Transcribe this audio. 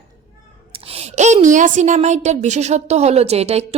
এই নিয়াসিনামাইডটার বিশেষত্ব হলো যে এটা একটু